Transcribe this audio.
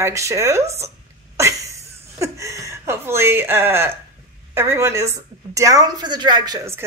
Shows. Hopefully everyone is down for the drag shows,